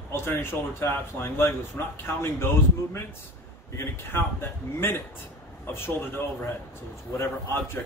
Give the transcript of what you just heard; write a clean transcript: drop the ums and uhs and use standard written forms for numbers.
Alternating shoulder taps, lying legless. We're not counting those movements. You're going to count that minute of shoulder to overhead. So it's whatever object.